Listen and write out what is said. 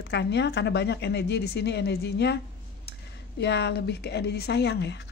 Karena banyak energi di sini, energinya ya lebih ke energi sayang ya.